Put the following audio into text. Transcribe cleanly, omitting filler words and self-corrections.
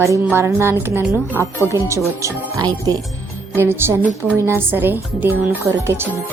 మరి మరణానికి నన్ను అప్పగించవచ్చు. అయితే నేను చనిపోయినా సరే దేవుని కొరకే చనిపో.